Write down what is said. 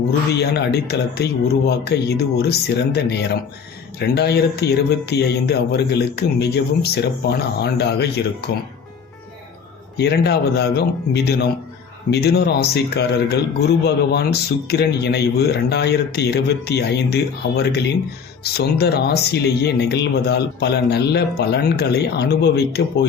உறுதியான அடித்தளத்தை உருவாக்க இது ஒரு சிறந்த நேரம். 2025 அவர்களுக்கு மிகவும் சிறப்பான ஆண்டாக இருக்கும். இரண்டாவதாக மிதுனம். மிதுன ராசிக்காரர்கள் குரு பகவான் சுக்கிரன் இணைவு 2025 அவர்களின் சொந்த ராசியிலேயே நிகழ்வதால் பல நல்ல பலன்களை அனுபவிக்க.